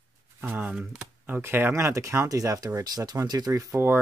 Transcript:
Okay, I'm going to have to count these afterwards. So that's 1, 2, 3, 4.